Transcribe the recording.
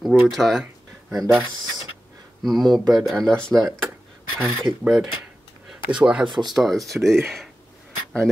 Roti, and that's more bread, and that's like pancake bread. This is what I had for starters today. And